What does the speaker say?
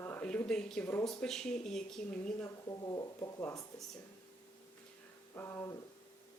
Люди, які в розпачі і яким ні на кого покластися.